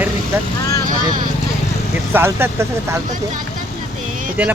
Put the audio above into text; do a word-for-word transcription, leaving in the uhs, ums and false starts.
बाहेर निघतात म्हणजे हे चालतात कसं चालतात हे? चालतात ना ते. त्याला.